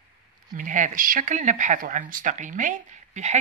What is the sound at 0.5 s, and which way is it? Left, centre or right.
Speech, right.